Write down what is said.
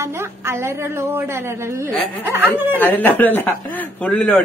അലരലോടലരൽ. അതല്ല, ഫുള്ള്.